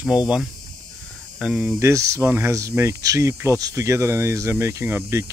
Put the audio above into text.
Small one, and this one has made three plots together and is making a big.